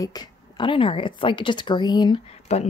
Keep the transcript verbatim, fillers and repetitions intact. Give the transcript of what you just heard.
I don't know, it's like just green, but